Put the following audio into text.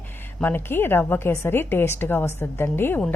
మనకి రవ్వ కేసరి టేస్ట్గా వస్తుందండి.